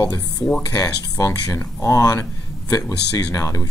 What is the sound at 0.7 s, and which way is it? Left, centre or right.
Speech, left.